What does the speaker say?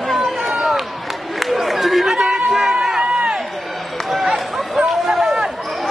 Tu lui mets dans les pieds.